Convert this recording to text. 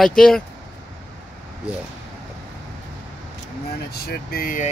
Right there? Yeah. And then it should be a